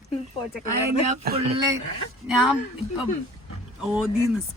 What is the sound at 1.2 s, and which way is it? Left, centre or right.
Speech, right.